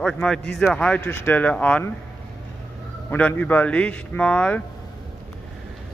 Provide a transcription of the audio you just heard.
Euch mal diese Haltestelle an und dann überlegt mal,